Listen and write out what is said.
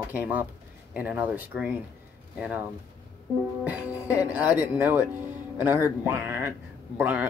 Came up in another screen, and I didn't know it, and I heard blah, blah.